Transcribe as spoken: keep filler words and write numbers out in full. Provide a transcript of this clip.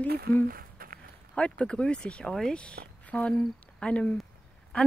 Lieben, heute begrüße ich euch von einem